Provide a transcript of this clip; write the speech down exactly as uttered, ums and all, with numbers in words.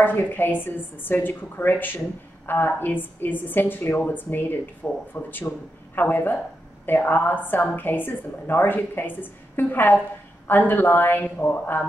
Of cases, the surgical correction uh, is, is essentially all that's needed for, for the children. However, there are some cases, the minority of cases, who have underlying or um,